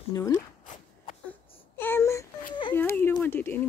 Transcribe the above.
Noon? Yeah, you don't want it anymore.